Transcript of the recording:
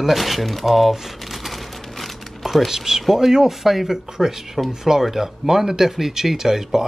Selection of crisps. What are your favourite crisps from Florida? Mine are definitely Cheetos, but